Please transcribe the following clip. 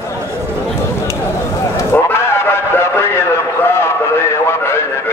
وما بدي طيب بخاطري وابعد.